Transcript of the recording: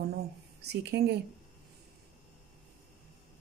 दोनों सीखेंगे।